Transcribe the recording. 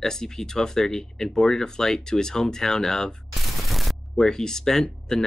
SCP-1230 and boarded a flight to his hometown of, where he spent the